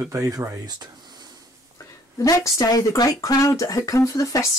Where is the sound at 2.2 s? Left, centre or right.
Left.